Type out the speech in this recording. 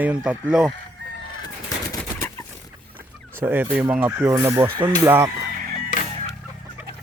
Yung tatlo. So ito yung mga pure na Boston Black.